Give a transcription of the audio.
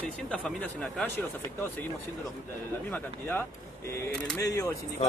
600 familias en la calle, los afectados seguimos siendo la misma cantidad. En el medio el sindicato.